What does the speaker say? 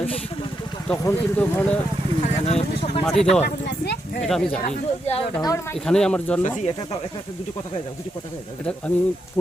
তখন কিন্তু ওখানে মানে মাটি দেওয়া হতো, এটা আমি জানি, কারণ এখানেই আমার জন্ম। এটা আমি।